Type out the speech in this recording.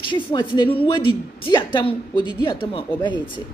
Twe phone ati n'anu no wadidi atam, wɔdidi atam a ɔbɛhete.